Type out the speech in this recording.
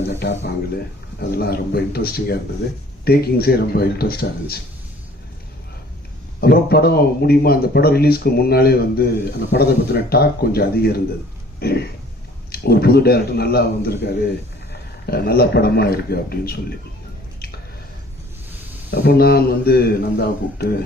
அந்த top angle அதெல்லாம் ரொம்ப இன்ட்ரெஸ்டிங்காக இருந்தது. டேக்கிங்ஸே ரொம்ப இன்ட்ரெஸ்டாக இருந்துச்சு. அப்புறம் படம் முடியுமா, அந்த படம் ரிலீஸ்க்கு முன்னாலே வந்து அந்த படத்தை பற்றின டாக் கொஞ்சம் அதிகம் இருந்தது. ஒரு புது டைரக்டர் நல்லா வந்திருக்காரு, நல்லா படமாக இருக்குது அப்படின்னு சொல்லி. அப்போ நான் வந்து நந்தாவை கூப்பிட்டு.